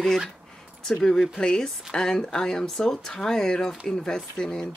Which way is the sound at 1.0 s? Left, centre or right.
Centre.